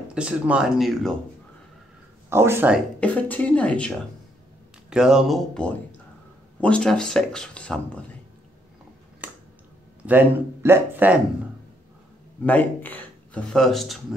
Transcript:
This is my new law. I would say if a teenager, girl or boy, wants to have sex with somebody, then let them make the first move.